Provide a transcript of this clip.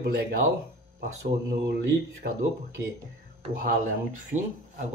Legal, passou no liquidificador porque o ralo é muito fino.